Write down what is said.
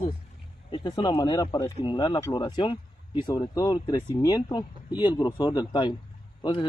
Esta es una manera para estimular la floración y sobre todo el crecimiento y el grosor del tallo. Entonces